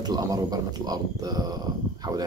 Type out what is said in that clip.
القمر وبرمة الأرض حوالين.